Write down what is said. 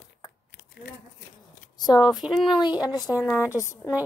So if you didn't really understand that, just